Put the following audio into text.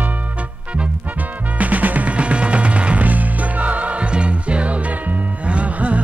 Good morning, children.